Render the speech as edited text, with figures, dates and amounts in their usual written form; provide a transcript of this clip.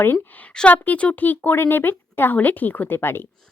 সব কিছু ঠিক করে নেবেন, তাহলে ঠিক হতে পারে।